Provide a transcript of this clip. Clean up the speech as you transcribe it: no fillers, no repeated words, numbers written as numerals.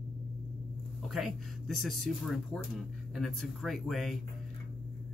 Okay, this is super important, and it's a great way.